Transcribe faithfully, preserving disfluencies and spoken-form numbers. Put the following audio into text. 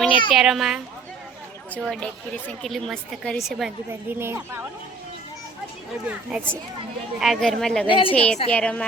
અને અત્યારમાં જો ડેકોરેશન કેટલું મસ્ત કર્યું છે બાંધી બાંધીને. આ ઘરમાં લગ્ન છે અત્યારમાં.